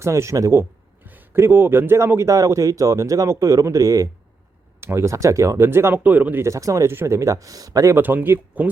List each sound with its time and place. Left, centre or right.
0.0 s speech: right
1.0 s speech: right
6.0 s speech: right
6.4 s a man's voice: right
7.9 s speech: right